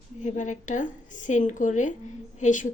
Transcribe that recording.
এবার একটা চেন করে এই।